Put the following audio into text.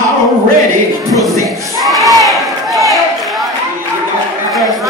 Already possess.